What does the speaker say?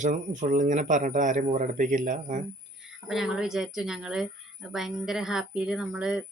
Full ഇങ്ങനെ പറഞ്ഞിട്ട് ആരെയും ബോറടിപ്പിക്കില്ല. അപ്പൊ ഞങ്ങൾ വിചാരിച്ചു ഞങ്ങള് ഭയങ്കര ഹാപ്പിയിൽ നമ്മള്.